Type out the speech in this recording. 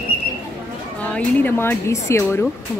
ಇಲ್ಲಿ ನಮ್ಮ DC ಅವರು.